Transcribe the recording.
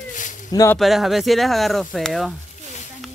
No, pero a ver si les agarro feo.